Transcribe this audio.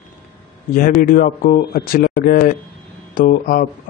यह वीडियो आपको अच्छी लगे तो आप।